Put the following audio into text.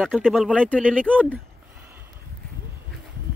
Dakkel ti balbalay to lilikod.